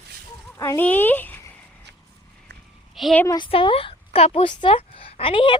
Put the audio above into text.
आणि हे मस्त कापूसचं आणि हे.